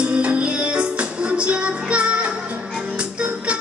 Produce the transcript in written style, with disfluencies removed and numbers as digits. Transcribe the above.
Jest u dziadka, to.